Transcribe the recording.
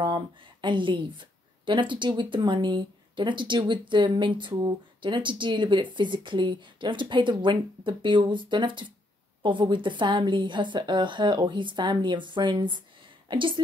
And leave. Don't have to deal with the money. Don't have to deal with the mental. Don't have to deal with it physically. Don't have to pay the rent, the bills. Don't have to bother with the family, her or his family and friends. And just